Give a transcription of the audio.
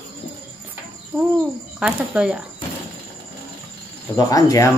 Cá sắp rồi ạ. Tôi ăn chè.